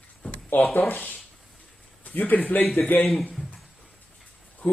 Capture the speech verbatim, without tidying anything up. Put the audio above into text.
authors. You can play the game.